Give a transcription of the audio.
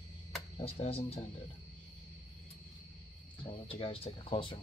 Just as intended. So I'll let you guys take a closer